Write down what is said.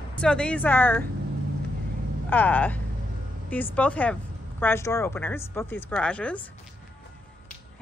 So these both have garage door openers, both these garages.